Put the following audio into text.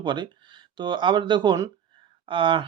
পরে। তো আবার দেখুন।